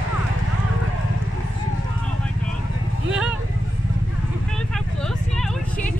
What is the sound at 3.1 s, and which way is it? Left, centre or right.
Vehicle, centre.